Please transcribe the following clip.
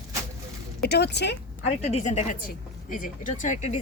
এটা হচ্ছে আরেকটা ডিজাইন দেখাচ্ছি, এই যে এটা হচ্ছে আরেকটা।